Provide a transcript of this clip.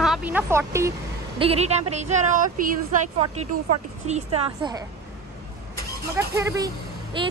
यहाँ भी ना 40 डिग्री टेम्परेचर है और फील्स लाइक 42 43 इस तरह से है, मगर फिर भी।